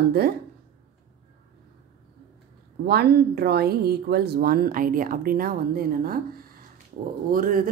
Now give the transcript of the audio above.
வந்து one drawing equals one idea அப்படின்னா வந்து என்னென்னா, ஒரு.